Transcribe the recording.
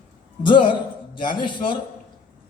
जर ज्ञानेश्वर.